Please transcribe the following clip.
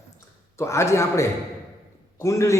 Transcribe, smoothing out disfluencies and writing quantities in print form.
તો આજે આપણે કુંડળી.